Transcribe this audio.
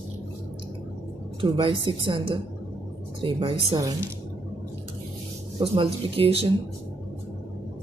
2 by 6 and 3 by 7. Cross multiplication.